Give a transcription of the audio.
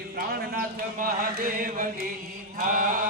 પ્રાણનાથ મહાદેવની.